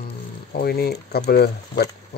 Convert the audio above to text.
Oh, ini kabel buat.